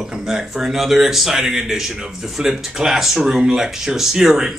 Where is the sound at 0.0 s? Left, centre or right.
Centre.